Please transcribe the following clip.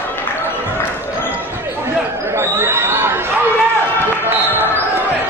Good idea.